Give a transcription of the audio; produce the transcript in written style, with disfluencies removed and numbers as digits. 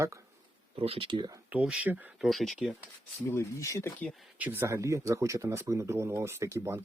Трошечки товщі, трошечки сміливіші такі, чи взагалі захочете на спину дрону ось такі банки.